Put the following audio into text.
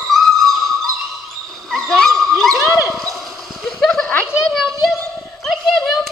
You got it. You got it. You got it. I can't help you. I can't help.